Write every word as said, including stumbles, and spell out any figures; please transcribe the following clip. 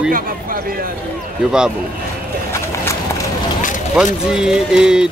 Yo pas bon. On dit et.